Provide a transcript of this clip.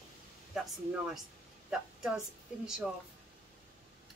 That's nice. That does finish off.